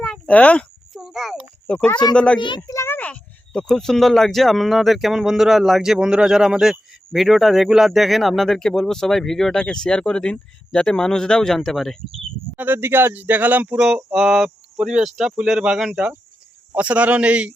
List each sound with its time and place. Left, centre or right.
0.3 s speech: left
0.9 s a sound: centre
1.6 s speech: left
3.0 s a sound: left
3.6 s speech: centre
9.6 s a man's voice: centre
12.5 s speech: right
13.7 s a man's voice: centre